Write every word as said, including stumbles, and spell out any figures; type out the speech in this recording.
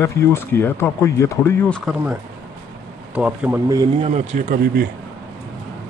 Use किया है तो आपको ये थोड़ी यूज़ करना है। तो आपके मन में ये नहीं आना चाहिए कभी भी।